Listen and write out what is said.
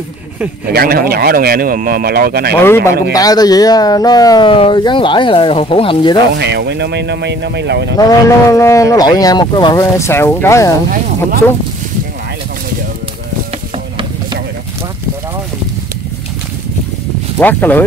Gắn này không có nhỏ đâu nghe, nếu mà lôi cái này. Ừ, bằng cùng tay tao vậy nó gắn lãi hay là hổ hành gì đó. Con hèo mới nó mới lôi nó lội ngang một cái bờ xèo một cái à, hụp xuống. Gắn lãi là không bao giờ lôi nổi cái câu này đâu. Quát cái đó. Quát cái lưỡi.